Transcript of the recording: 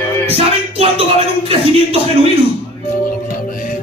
¿Saben cuándo va a haber un crecimiento genuino?